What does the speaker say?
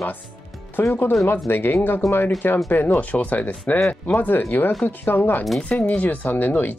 ます。ということで、まずね、減額マイルキャンペーンの詳細ですね。まず予約期間が2023年の1